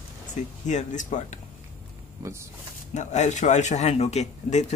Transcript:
See here, this part. Now I'll show hand. Okay.